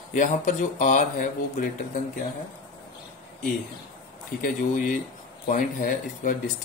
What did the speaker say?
यहाँ पर जो आर है वो ग्रेटर देन क्या है, ए है, ठीक है। जो ये पॉइंट है इस पर डिस्टेंस।